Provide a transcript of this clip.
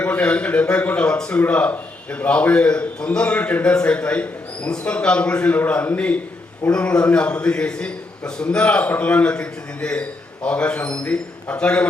కోట్ల ఇంకా 70 కోట్ల వర్క్స్ కూడా రేపు రాబోయే తొందరగా టెండర్స్ అవుతాయి. మున్సిపల్ కార్పొరేషన్లో కూడా అన్ని కూడూరు అన్ని అభివృద్ధి చేసి ఒక సుందర పట్టణంగా తీర్చిదిద్దే అవకాశం ఉంది. అట్లాగే.